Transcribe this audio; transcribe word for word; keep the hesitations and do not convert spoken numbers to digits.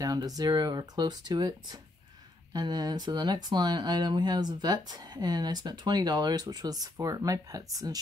Down to zero or close to it. And then, so the next line item we have is vet, and I spent twenty dollars, which was for my pets.